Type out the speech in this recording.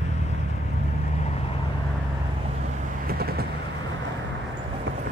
(no speech)